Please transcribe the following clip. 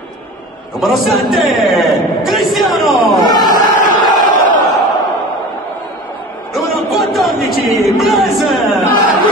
Numero 7, Cristiano. Numero 14, Blaise.